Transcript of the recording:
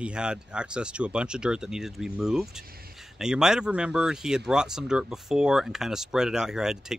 He had access to a bunch of dirt that needed to be moved. Now you might have remembered he had brought some dirt before and kind of spread it out here. I had to take